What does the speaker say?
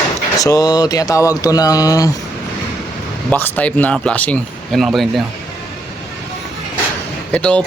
So tinatawag to ng box type na flashing. Yan mga kapatid. Ito.